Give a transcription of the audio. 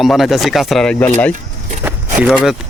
বানাইতেছি কাঁচরা রাখবার লাই, কিভাবে।